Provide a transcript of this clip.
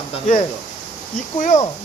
예, 거죠. 있고요.